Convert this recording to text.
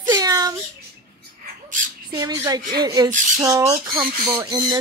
Sam. Sammy's like, it is so comfortable in this.